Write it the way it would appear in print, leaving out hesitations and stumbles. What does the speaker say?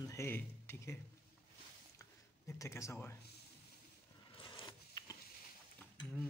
है, ठीक है, देखते कैसा हुआ है।